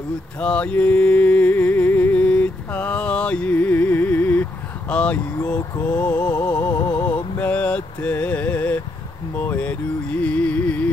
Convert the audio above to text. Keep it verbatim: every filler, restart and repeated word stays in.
歌いたい。愛を込めて燃える。